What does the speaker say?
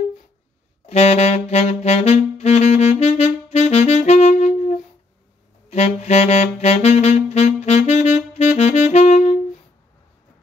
(no speech)